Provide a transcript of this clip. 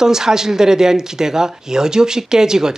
사실들에 대한 기대가 여지없이 깨지거든.